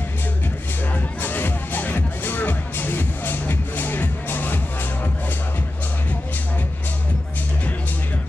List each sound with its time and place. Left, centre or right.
0.9 s music: left